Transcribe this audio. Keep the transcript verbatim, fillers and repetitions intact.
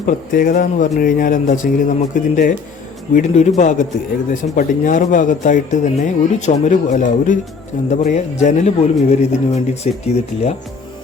പ്രത്യേകത എന്ന് പറഞ്ഞു കഴിഞ്ഞാൽ എന്താ വെച്ചെങ്കിൽ നമുക്കിതിന്റെ വീടിന്റെ ഒരു ഭാഗത്ത്, ഏകദേശം പടിഞ്ഞാറ് ഭാഗത്തായിട്ട് തന്നെ ഒരു ചുമര്, അല്ല, ഒരു എന്താ പറയുക, ജനൽ പോലും ഇവർ ഇതിനു വേണ്ടി സെറ്റ് ചെയ്തിട്ടില്ല.